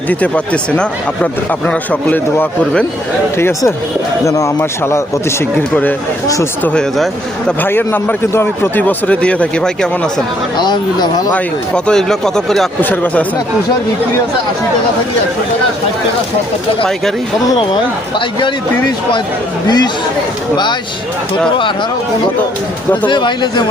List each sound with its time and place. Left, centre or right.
0.1 s speech: centre
4.3 s speech: left
6.7 s speech: centre
7.6 s speech: left
8.8 s speech: centre
10.6 s speech: left
11.3 s speech: centre
12.8 s speech: left
19.6 s speech: left